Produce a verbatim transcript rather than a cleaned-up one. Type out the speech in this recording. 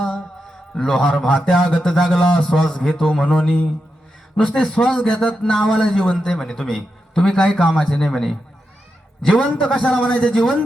लोहार भात्यागत जागला श्वास घेतो म्हणून. नुसते श्वास घेतात, नावाला जिवंत आहे म्हणे तुम्ही. तुम्ही काही कामाचे नाही म्हणे. जिवंत कशाला म्हणायचे? जिवंत.